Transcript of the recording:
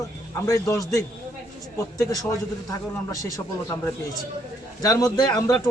আমরা এই 10 দিন প্রত্যেকের সহযোগিতা থাকার আমরা সেই সফলতা আমরা পেয়েছি, যার মধ্যে আমরা।